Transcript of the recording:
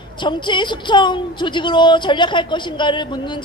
정치 숙청 조직으로 전락할 것인가를 묻는.